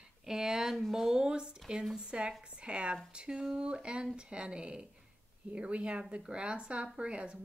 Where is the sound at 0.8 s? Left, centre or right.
Centre.